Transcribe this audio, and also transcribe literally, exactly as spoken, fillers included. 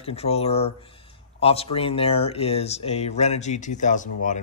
Controller. Off screen there is a Renogy two thousand watt.